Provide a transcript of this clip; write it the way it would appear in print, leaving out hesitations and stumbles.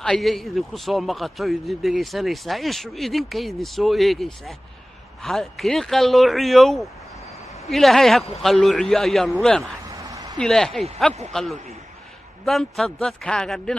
Ayay idinku soo maqato, idin dhegaysanaysaa, ishu idinkay idin soo eegaysaa. Kii qalloociyow, Ilaahay ha ku qalloociyo ayaannu leenahay. Ilaahay ha ku qalloociyo danta dadkaaga dhinac.